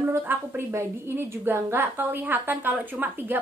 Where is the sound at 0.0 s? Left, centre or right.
Right.